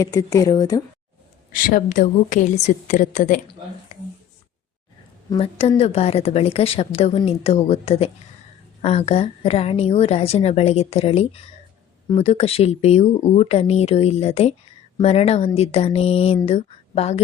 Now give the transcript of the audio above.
ಕೆತ್ತುತ್ತಿರುವುದು ಶಬ್ದವು ಕೇಳಿಸುತ್ತಿರುತ್ತದೆ. ಮತ್ತೊಂದು ಬಾರದ ಬಳಿಕ ಶಬ್ದವು ನಿಂತು ಹೋಗುತ್ತದೆ. ಆಗ ರಾಣಿಯು ರಾಜನ ಬಳಿಗೆ ತೆರಳಿ ಮುದುಕ ಶಿಲ್ಪಿಯು ಊಟ ನೀರು ಇಲ್ಲದೆ ಮರಣ ಹೊಂದಿದ್ದಾನೆ ಎಂದು.